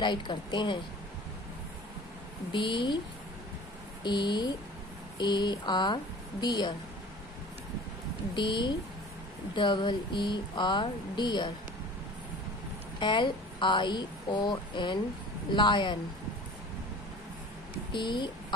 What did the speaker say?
Right करते हैं। BEAR bear, DEER deer, LION lion, TIGER।